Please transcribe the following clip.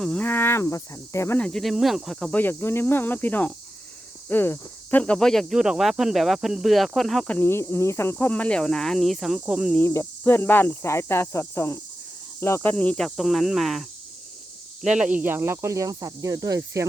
งามว่าซั่นแต่มันหั้นอยู่ในเมืองข่อยก็บ่อยากอยู่ในเมืองเนาะพี่น้อง เออ เพิ่นก็บ่อยากอยู่ดอกว่าเพิ่นแบบว่าเพิ่นเบื่อคนเฮาก็หนีสังคมมาแล้วนะหนีสังคมหนีแบบเพื่อนบ้านสายตาสอดส่อง เราก็หนีจากตรงนั้นมา และเราอีกอย่างเราก็เลี้ยงสัตว์เยอะด้วยเสียง